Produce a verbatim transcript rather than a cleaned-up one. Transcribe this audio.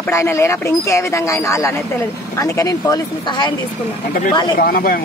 ఇప్పుడు ఆయన లేనప్పుడు ఇంకే విధంగా ఆయన వాళ్ళు అనేది తెలియదు. అందుకే నేను పోలీసులు సహాయం తీసుకున్నాను. వాళ్ళు.